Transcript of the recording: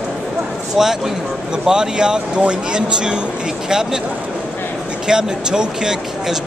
Flatten the body out going into a cabinet. The cabinet toe kick has